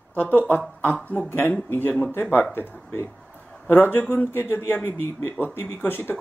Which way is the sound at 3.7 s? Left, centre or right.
Left.